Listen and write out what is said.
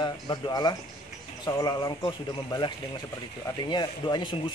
Berdoalah seolah-olah engkau sudah membalas dengan seperti itu. Artinya doanya sungguh.